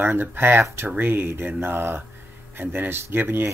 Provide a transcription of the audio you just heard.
Learn the path to read, and then it's giving you